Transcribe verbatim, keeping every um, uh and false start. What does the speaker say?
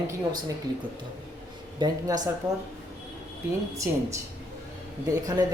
Banking অপশানে click করতে হবে। ব্যাঙ্কিং আসার পর পিন চেঞ্জ, এখানে।